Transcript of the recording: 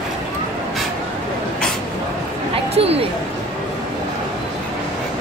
Achume.